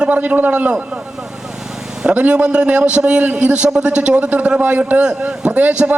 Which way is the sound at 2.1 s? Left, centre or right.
Right.